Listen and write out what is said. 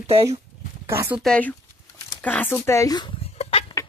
Tejo, caça o Tejo, caça o Tejo.